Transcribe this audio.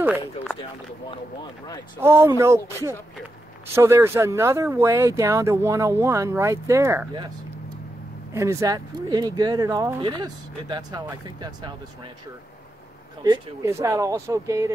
It goes down to the 101, right. So oh, no kidding. So there's another way down to 101 right there. Yes. And is that any good at all? It is. I think that's how this rancher comes to. Is that also gated?